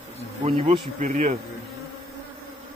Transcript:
Au niveau supérieur.